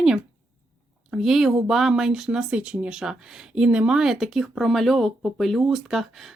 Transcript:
В її губа менш насиченіша і немає таких промальовок по пелюстках.